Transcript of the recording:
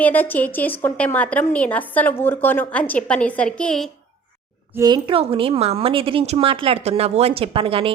మీద చేసుకుంటే మాత్రం నేను అస్సలు ఊరుకోను అని చెప్పనేసరికి, ఏంటి రోహిణి మా అమ్మని ఎదిరించి మాట్లాడుతున్నావు అని చెప్పాను. కానీ.